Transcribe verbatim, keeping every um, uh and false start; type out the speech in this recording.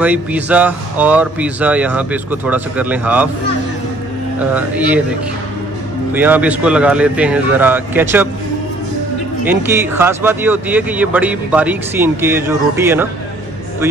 भाई पिज़्ज़ा, और पिज़्ज़ा यहाँ पे इसको थोड़ा सा कर लें हाफ, ये देखिए। तो यहाँ पे इसको लगा लेते हैं ज़रा केचप। इनकी ख़ास बात ये होती है कि ये बड़ी बारीक सी इनकी जो रोटी है ना, तो।